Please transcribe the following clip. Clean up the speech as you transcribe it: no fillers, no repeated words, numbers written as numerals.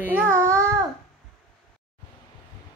No.